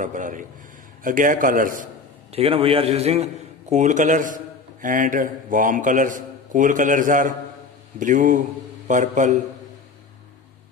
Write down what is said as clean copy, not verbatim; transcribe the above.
برابر آ رہی۔ اگے ہے کلرز، ٹھیک ہے نا؟ We are using cool colors and warm colors. Cool colors are blue, purple.